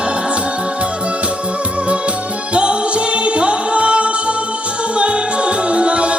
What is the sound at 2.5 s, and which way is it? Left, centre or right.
Music, right.